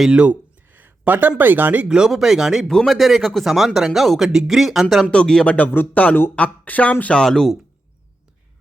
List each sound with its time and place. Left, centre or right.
0.1 s a sound: right
1.4 s speech: right
1.9 s speech: centre
2.6 s speech: centre
5.0 s speech: centre
5.5 s a sound: left
5.7 s a man's voice: left
6.3 s speech: left
7.1 s speech: centre